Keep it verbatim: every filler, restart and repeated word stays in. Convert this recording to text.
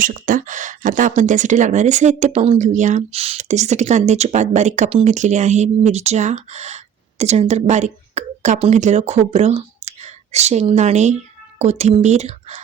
शकता. आता आपण त्यासाठी लागणारे साहित्य पाहून घेऊया. त्याच्यासाठी कांद्याची पात बारीक कापून घेतलेली आहे, मिरच्या, त्याच्यानंतर बारीक कापून घेतलेलं खोबरं, शेंगदाणे, कोथिंबीर.